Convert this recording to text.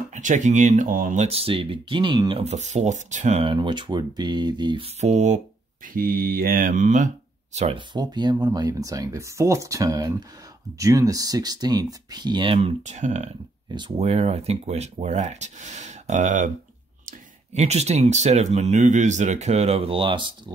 Checking in on, let's see, beginning of the fourth turn, which would be the 4 p.m. Sorry, the 4 p.m. What am I even saying? The fourth turn, June the 16th PM turn is where I think we're at. Interesting set of maneuvers that occurred over the last